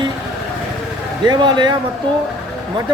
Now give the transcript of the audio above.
ದೇವಾಲಯ ಮತ್ತು ಮಠ.